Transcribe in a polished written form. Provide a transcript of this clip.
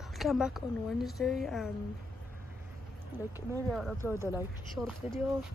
I'll come back on Wednesday and like maybe I'll upload a like short video.